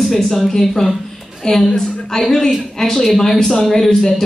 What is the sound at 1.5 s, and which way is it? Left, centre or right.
Speech, left.